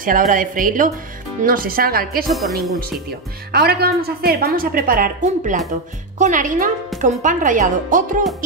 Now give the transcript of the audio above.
A la hora de freírlo no se salga el queso por ningún sitio. Ahora, ¿qué vamos a hacer? Vamos a preparar un plato con harina, con pan rallado otro.